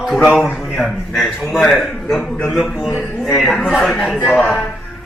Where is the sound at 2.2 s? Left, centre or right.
Centre.